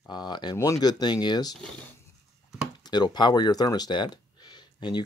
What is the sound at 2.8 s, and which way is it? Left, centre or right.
Speech, left.